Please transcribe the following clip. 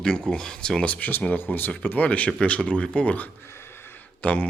Будинку, це у нас зараз ми знаходимося в підвалі, ще перший, другий поверх. Там.